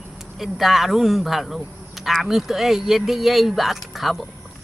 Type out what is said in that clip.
দারুণ ভালো। আমি তো এই দিয়েই ভাত খাবো।